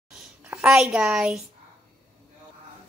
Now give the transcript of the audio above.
Hi guys.